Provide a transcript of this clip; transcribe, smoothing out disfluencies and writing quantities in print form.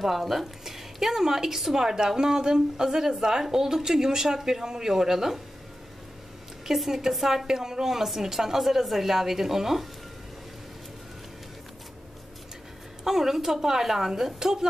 Bağlı. Yanıma 2 su bardağı un aldım. Azar azar oldukça yumuşak bir hamur yoğuralım. Kesinlikle sert bir hamur olmasın lütfen. Azar azar ilave edin unu. Hamurum toparlandı.